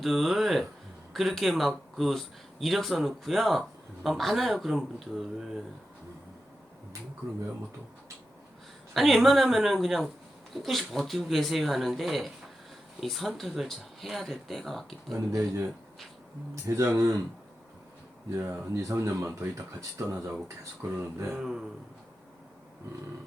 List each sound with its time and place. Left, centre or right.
0.0 s speech: centre
8.9 s speech: centre
16.6 s speech: right
18.3 s speech: right
21.3 s speech: centre